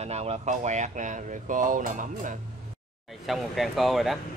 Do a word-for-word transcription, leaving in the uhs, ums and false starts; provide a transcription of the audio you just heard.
Nào là kho quẹt nè, rồi khô nè, mắm nè. Xong một tràng khô rồi đó.